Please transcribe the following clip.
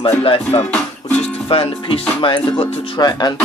My life, fam. Well, just to find the peace of mind, I got to try and.